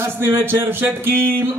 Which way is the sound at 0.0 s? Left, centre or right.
Right.